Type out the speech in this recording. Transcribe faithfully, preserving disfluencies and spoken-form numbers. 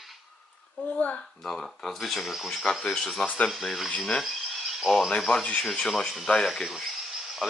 Ła. Dobra, teraz wyciąg jakąś kartę jeszcze z następnej rodziny. O, najbardziej śmiercionośny, daj jakiegoś. Ale